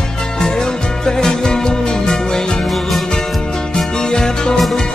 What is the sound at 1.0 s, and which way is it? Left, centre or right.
Music, left.